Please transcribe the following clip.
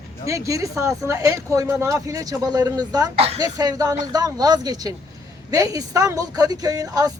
Ve geri sahasına el koyma nafile çabalarınızdan ve sevdanızdan vazgeçin. Ve İstanbul Kadıköy'ün aslı.